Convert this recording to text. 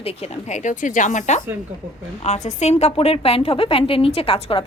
দেখিয়ে দেন ভাই, এটা হচ্ছে জামাটা। সেম কাপড় প্যান্ট। আচ্ছা, সেম কাপড়ের প্যান্ট হবে, প্যান্টের নিচে কাজ করা।